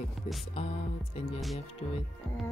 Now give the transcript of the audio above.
Take this out and you're left with.